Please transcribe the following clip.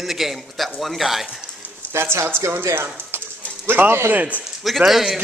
The game with that one guy. That's how it's going down. Look Confidence. At Dave. Look at Dave.